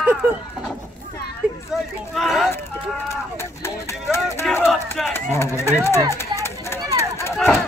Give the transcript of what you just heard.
Marvin District.